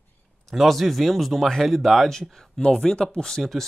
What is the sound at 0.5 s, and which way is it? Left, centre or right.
Speech, centre.